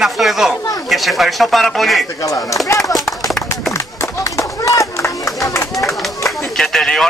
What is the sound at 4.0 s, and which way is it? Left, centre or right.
Run, left.